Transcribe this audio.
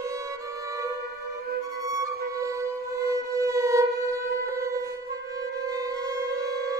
(no speech)